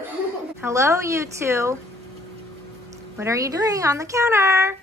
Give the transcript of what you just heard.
Hello, you two. What are you doing on the counter?